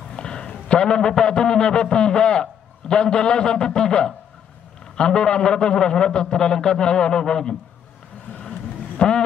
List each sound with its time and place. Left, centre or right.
0.1 s a sound: centre
1.2 s a man's voice: centre
8.3 s vehicle: centre